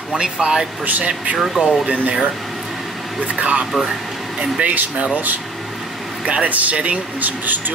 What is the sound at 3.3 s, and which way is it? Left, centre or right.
Speech, right.